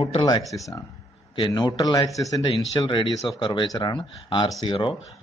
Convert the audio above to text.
Neutral axis ആണ്. Okay, neutral ആക്സിസിന്റെ initial radius of curvature ആണ് R0.